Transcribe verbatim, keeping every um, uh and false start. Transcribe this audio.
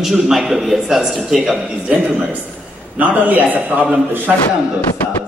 Injured microglial cells to take up these dendrimers, not only as a problem to shut down those cells,